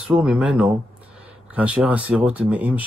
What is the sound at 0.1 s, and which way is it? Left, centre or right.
Speech, centre.